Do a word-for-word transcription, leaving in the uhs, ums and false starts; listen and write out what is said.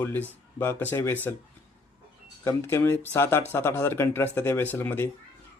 बोललीस बा कसं आहे वेसल. कमीत कमी सात आठ सात आठ हजार कंटेनर असतात या वेसलमध्ये.